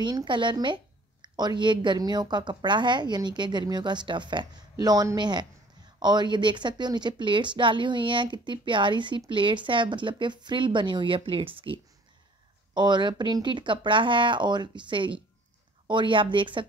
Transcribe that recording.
Green colour में, और ये गर्मियों का कपड़ा है, यानी कि गर्मियों का स्टफ़ है, लॉन में है। और ये देख सकते हो नीचे प्लेट्स डाली हुई हैं, कितनी प्यारी सी प्लेट्स है, मतलब कि फ्रिल बनी हुई है प्लेट्स की, और प्रिंटेड कपड़ा है। और ये आप देख सकते।